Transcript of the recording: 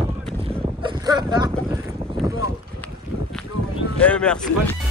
Eh merci.